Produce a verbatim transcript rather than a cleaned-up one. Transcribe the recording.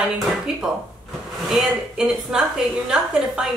Finding your people. And, and it's not that you're not gonna find